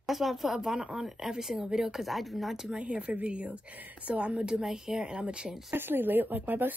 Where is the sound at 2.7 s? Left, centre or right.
Right.